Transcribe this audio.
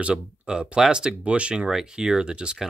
There's a plastic bushing right here that just kind